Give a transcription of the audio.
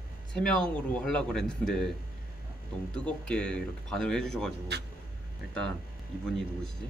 3명으로 하려고 그랬는데 너무 뜨겁게 이렇게 반응을 해주셔가지고 일단 이분이 누구시지?